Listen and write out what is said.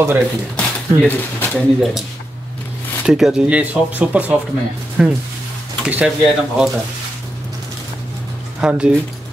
Variety है। ये देखिए चाइनीज आइटम। ठीक है जी। ये soft, super soft में है। इस टाइप की आइटम बहुत है। हाँ जी।